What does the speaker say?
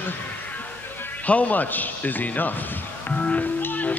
How much is enough?